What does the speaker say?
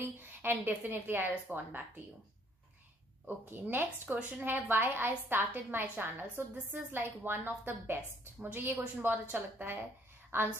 And definitely I respond back to you. Okay, next question है why I started my channel. So this is like one of the best. मुझे ये question बहुत अच्छा लगता है answer.